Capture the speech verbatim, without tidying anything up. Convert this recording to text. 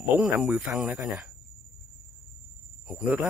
Bốn năm mươi phân nữa cả nhà. Hụt nước lắm.